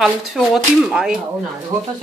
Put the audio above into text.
Halv 2 timmar. Ja, nej, det hoppas.